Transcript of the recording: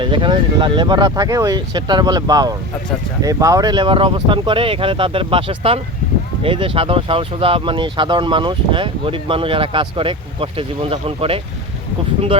যেখানে লেবাররা থাকে ওই সেটটার বলে বাওর। আচ্ছা আচ্ছা। এই বাওরে লেবাররা অবস্থান করে, এখানে তাদের বাসস্থান। এই যে সাধারণ সরল সোজা মানে সাধারণ মানুষ, হ্যাঁ, গরিব মানুষ, এরা কাজ করে, খুব কষ্টে জীবনযাপন করে। খুব সুন্দর।